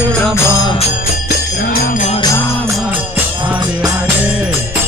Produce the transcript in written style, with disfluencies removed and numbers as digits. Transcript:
Rama, Rama Rama, Hare Hare.